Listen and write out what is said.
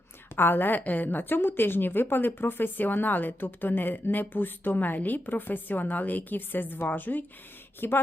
Але на цьому тижні випали професіонали, тобто не пустомелі, професіонали, які все зважують. Хіба